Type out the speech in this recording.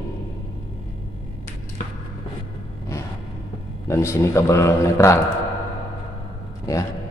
Dan di sini kabel netral ya.